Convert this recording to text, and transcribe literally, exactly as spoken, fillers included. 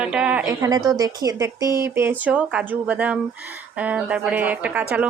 এটা এখানে তো দেখি দেখতেই পেয়েছো, কাজু বাদাম, তারপরে একটা কাঁচা লঙ্কা।